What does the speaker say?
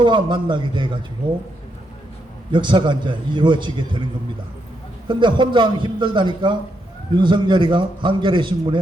와 만나게 돼가지고 역사가 이제 이루어지게 되는 겁니다. 근데 혼자 힘들다니까 윤석열이가 한겨레 신문에.